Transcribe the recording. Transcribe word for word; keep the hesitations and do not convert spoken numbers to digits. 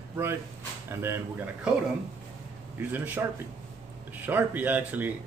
Right. And then we're gonna coat them using a Sharpie. The Sharpie actually